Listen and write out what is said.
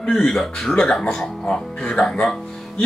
绿的直的杆子好啊，这是杆子。